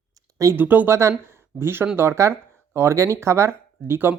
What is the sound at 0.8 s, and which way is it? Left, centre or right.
Speech, right.